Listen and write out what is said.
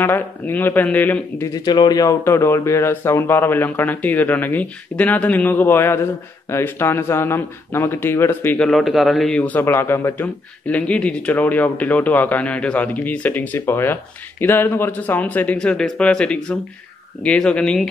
നിങ്ങളിപ്പോൾ എന്തെങ്കിലും digital audio ഔട്ടോ ഡോൾബിയുടെ sound Baro വല്ലതും കണക്ട് ചെയ്തിട്ടുണ്ടെങ്കിൽ ഇതിനകത്ത് നിങ്ങൾക്ക് പോയാൽ അത് ഇഷ്ടാനുസരണം നമുക്ക് ടിവിയുടെ സ്പീക്കറിലോട്ട് കറന്റ് യൂസബിൾ ആക്കാൻ പറ്റും. ഇല്ലെങ്കിൽ ഡിജിറ്റൽ ഓഡിയോ ഔട്ടിലോട്ടും ആക്കാനായിട്ട് സാധിക്കും ഈ സെറ്റിങ്സിൽ പോയാൽ. ഇതായിരുന്നു കുറച്ച് sound settings, display സെറ്റിങ്സും ഗേസൊക്കെ. നിങ്ങൾക്ക്.